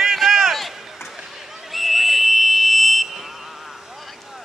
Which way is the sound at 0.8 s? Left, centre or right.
Centre.